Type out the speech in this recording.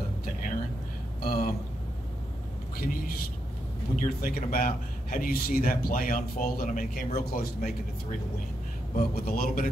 To Aaron. Can you just, when you're thinking about, how do you see that play unfolding? I mean, it came real close to making it 3 to win, but with a little bit of